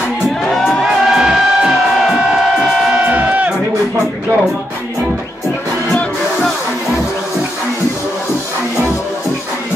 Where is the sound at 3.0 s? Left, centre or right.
Centre.